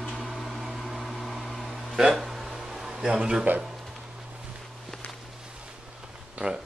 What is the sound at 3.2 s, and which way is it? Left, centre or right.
Speech, centre.